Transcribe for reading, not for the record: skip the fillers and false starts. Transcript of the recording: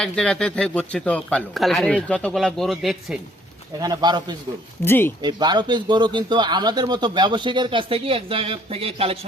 এক জায়গাতে থেকে গচ্ছিত পালো। আর এই যতগুলা গরু দেখছেন এখানে 12 পিস গরু। জি। এই 12 পিস গরু কিন্তু আমাদের মতো ব্যবসায়িকের কাছ থেকে এক জায়গা থেকে কালেকশন।